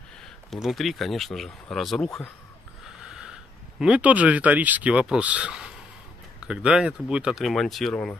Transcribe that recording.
Внутри, конечно же, разруха. Ну и тот же риторический вопрос. Когда это будет отремонтировано?